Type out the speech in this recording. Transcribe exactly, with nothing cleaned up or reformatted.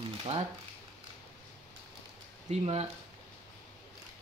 Empat, lima.